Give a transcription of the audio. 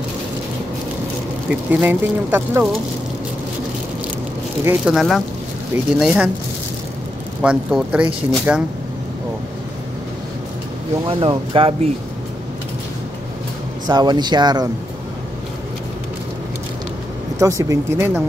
59 din yung tatlo, oh. Sige, ito na lang. Pwede na yan. 1, 2, 3, sinigang. Oh. Yung ano, gabi. Asawa ni Sharon. Ito, 79 ang